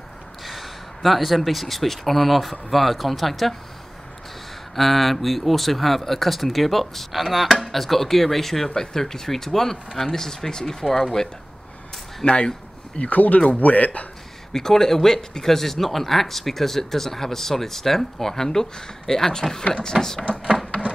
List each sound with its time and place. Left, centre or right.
0.5 s speech: centre
4.7 s speech: centre
7.7 s speech: centre
8.6 s speech: centre
12.3 s speech: left
13.1 s speech: left
14.5 s speech: centre